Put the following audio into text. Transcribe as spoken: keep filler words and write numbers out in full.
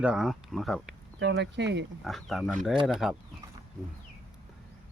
ดอกเอานะครับ จระเข้ อ่ะตามนั้นเด้อนะครับ อืม